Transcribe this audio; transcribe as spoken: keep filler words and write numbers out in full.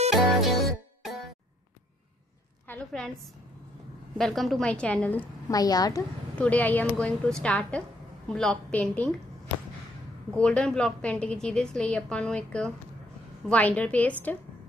Hello friends, welcome to my channel My Art. Today I am going to start block painting, golden block painting, جیہدے لئی آپاں نوں اک binder paste.